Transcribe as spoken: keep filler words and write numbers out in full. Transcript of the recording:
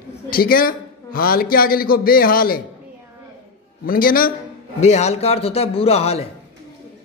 ठीक है। हाल के आगे लिखो बेहाल है, बन गया ना। बेहाल का अर्थ होता है बुरा हाल है।